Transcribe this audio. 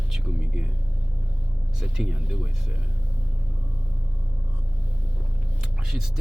지금 이게 세팅이 안 되고 있어요. 시스템.